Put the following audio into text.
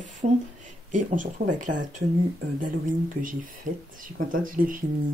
Fond. Et on se retrouve avec la tenue d'Halloween que j'ai faite. Je suis contente, je l'ai finie.